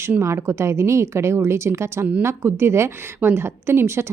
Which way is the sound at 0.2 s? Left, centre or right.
Right.